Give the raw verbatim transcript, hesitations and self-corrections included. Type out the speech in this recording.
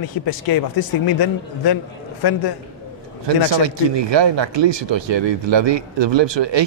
Hip escape. Αυτή τη στιγμή δεν, δεν φαίνεται. Φαίνεται σαν να κυνηγάει να κλείσει το χέρι. Δηλαδή, βλέπεις, έχει.